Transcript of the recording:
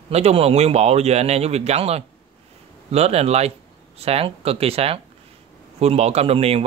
Nói chung là nguyên bộ về anh em chỉ việc gắn thôi. Led and lay sáng, cực kỳ sáng. Full bộ cam đồng niền.